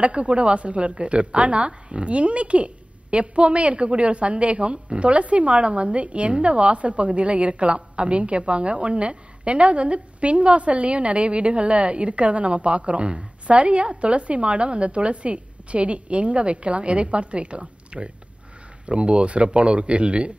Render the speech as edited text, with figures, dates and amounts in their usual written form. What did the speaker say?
வடக்கு கூட வாசல்கள் இருக்கு. ஆனா இன்னைக்கு எப்பவுமே இருக்கக்கூடிய ஒரு சந்தேகம், துளசி மாடம் வந்து எந்த வாசல் பகுதியில இருக்கலாம் அப்படின்னு கேட்பாங்க. ஒண்ணு. ரெண்டாவது வந்து பின் வாசல்லையும் நிறைய வீடுகள்ல இருக்கிறத நம்ம பாக்குறோம். சரியா துளசி மாடம், அந்த துளசி செடி எங்க வைக்கலாம், எதை பார்த்து வைக்கலாம்? ரைட், ரொம்ப சிறப்பான ஒரு கேள்வி.